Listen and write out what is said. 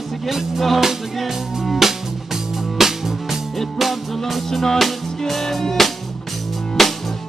It gets the hose again. It rubs the lotion on its skin.